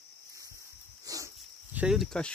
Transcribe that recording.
Cheio de cachorro.